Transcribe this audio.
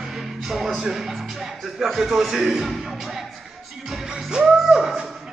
Ça me rassure. J'espère que toi aussi.